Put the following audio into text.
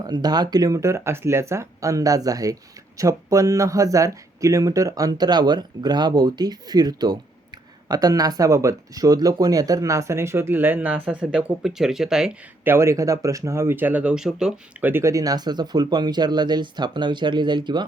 10 kilometre असल्याचा अंदाज आहे. 56,000 किलोमीटर अंतरावर ग्रहाभोवती फिरतो. आता नासाबाबत शोधलं कोणी आहे? तर नासाने शोधलेलं आहे. नासा सध्या खूप चर्चेत आहे. त्यावर एखादा प्रश्न हा विचारला जाऊ शकतो. कधी कधी नासाचा फुल फॉर्म विचारला जाईल, स्थापना विचारली जाईल किंवा.